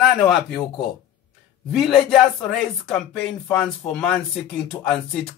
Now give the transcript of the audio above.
Nane wapi huko? Villagers raise campaign funds for man seeking to unseat.